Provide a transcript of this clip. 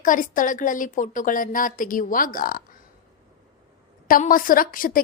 ಸರ್ಕಾರಿ ಸ್ಥಳಗಳಲ್ಲಿ ಫೋಟೋಗಳನ್ನು ತೆಗೆಯುವಾಗ ತಮ್ಮ ಸುರಕ್ಷತೆ.